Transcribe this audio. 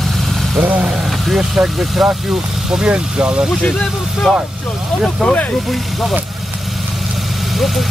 Tu jeszcze jakby trafił pomiędzy, ale... Musi lewą stroną Tak. wziąć, Wiesz co, próbuj, zobacz. Próbuj.